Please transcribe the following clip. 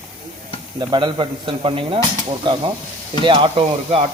இந்த pedal button பண்ணிங்கன்னா work ஆகும். இதுலேயே ஆட்டோவும் இருக்குது.